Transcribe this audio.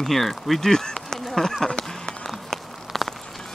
Here. We do. I know.